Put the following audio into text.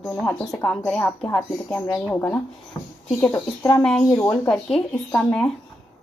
दोनों हाथों से काम करें, आपके हाथ में तो कैमरा नहीं होगा ना, ठीक है। तो इस तरह मैं ये रोल करके इसका मैं।